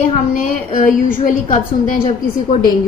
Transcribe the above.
हमने यूजुअली कब सुनते हैं? जब किसी को डेंगू।